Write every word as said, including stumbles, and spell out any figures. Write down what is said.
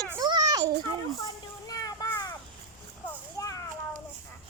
ด้วย ค่ะทุกคนดูหน้าบ้านของย่าเรานะคะ